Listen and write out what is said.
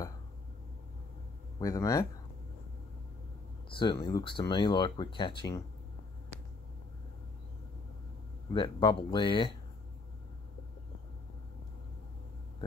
Weather map. Certainly looks to me like we're catching that bubble there.